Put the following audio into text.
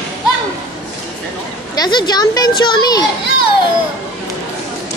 Does it jump and show me?